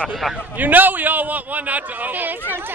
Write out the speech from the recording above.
You know we all want one not to open.